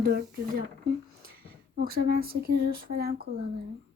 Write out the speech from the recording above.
400 yaptım. Yoksa ben 800 falan kullanırım.